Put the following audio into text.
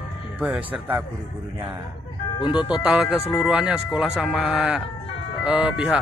Beserta guru-gurunya. Untuk total keseluruhannya sekolah sama pihak